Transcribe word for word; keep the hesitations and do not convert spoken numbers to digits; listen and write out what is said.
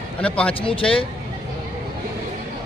અને પાંચમું છે.